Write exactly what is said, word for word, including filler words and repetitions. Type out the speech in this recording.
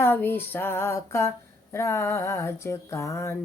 Vishakha Raj કાન.